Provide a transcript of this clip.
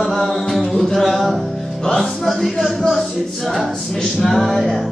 Утра. Посмотри, как носится смешная.